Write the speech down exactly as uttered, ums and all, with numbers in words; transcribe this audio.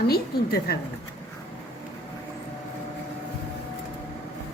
আমি তুলতে থাকব।